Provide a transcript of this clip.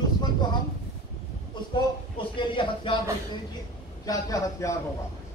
दुश्मन को हम उसको उसके लिए हथियार देखते हैं कि क्या क्या हथियार होगा।